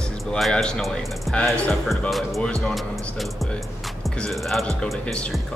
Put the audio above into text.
But like I just know like in the past I've heard about like wars going on and stuff, but because I'll just go to history.